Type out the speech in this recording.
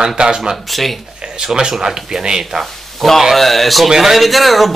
Phantasm, Sì. Secondo me su un altro pianeta. No, sì, dovrei vedere il robot.